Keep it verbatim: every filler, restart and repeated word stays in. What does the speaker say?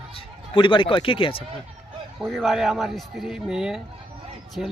পরিবারে ক- কে কে আছে আপনার? পরিবারে আমার স্ত্রী, মেয়ে, ছেলে।